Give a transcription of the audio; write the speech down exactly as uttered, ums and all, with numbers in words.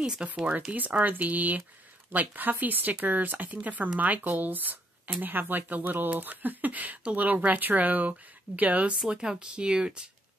These before. These are the like puffy stickers. I think they're from Michael's, and they have like the little, the little retro ghosts. Look how cute.